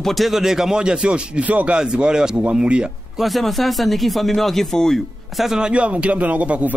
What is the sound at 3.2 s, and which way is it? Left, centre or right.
Speech, centre.